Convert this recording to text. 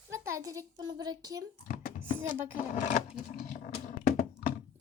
Hatta direkt bunu bırakayım. Size bakarak yapayım.